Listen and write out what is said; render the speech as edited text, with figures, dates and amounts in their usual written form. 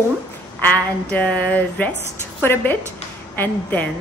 Home and rest for a bit, and then